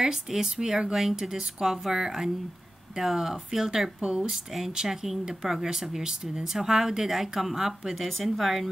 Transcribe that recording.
First is we are going to discover on the filter post and checking the progress of your students. So how did I come up with this environment?